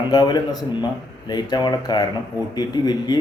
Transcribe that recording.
കളങ്കാവൽ എന്ന സിനിമ ലേറ്റാവാനുള്ള കാരണം OTT വലിയ.